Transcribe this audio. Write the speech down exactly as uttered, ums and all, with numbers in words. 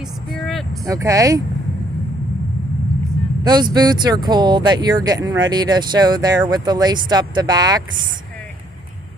Spirit. Okay. Those boots are cool that you're getting ready to show there with the laced up the backs. Okay.